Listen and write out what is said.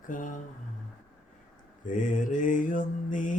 വേറെയൊന്നീ.